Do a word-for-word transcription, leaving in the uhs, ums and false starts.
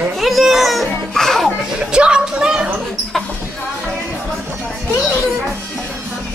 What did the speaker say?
Hello. Chocolate.